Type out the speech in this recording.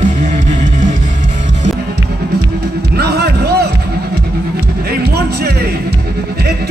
না হয় হোক এই মঞ্চে। একটু।